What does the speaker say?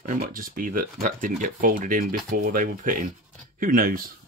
It might just be that that didn't get folded in before they were put in. Who knows?